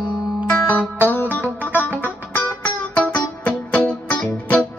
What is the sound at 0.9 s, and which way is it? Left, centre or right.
Music, left.